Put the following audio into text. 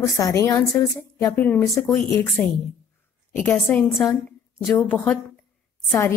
वो सारे ही आंसर्स हैं या फिर इनमें से कोई एक सही है। एक ऐसा इंसान जो बहुत सारी।